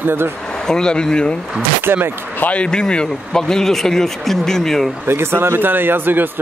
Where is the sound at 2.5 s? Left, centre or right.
Centre.